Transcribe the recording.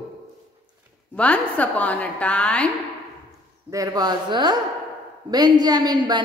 Once upon a time there was a Benjamin.